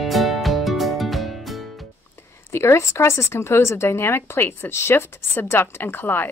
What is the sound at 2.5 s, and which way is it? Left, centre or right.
Speech, left.